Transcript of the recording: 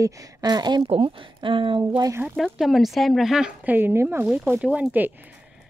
Em cũng quay hết đất cho mình xem rồi ha. Thì nếu mà quý cô chú anh chị.